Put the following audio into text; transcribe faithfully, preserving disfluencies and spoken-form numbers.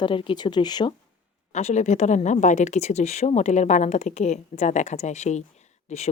ভেতরের কিছু দৃশ্য, আসলে ভেতরের না, বাইরের কিছু দৃশ্য, মোটেলের বারান্দা থেকে যা দেখা যায় সেই দৃশ্য।